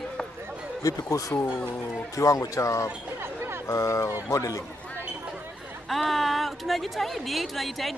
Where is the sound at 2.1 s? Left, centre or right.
Left.